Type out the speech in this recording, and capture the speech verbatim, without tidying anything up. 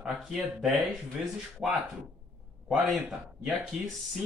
Aqui é dez vezes quatro, quarenta. E aqui cinco.